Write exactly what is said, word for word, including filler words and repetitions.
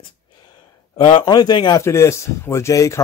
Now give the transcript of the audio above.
Uh, only thing after this was Jade Cargill.